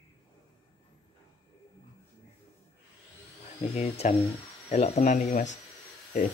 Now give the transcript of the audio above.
Niki jan elok tenan iki, Mas.